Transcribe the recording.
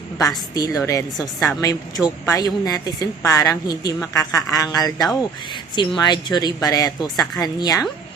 Basti Lorenzo. Sa may joke pa yung netizen, parang hindi makakaangal daw si Marjorie Barretto sa kanyang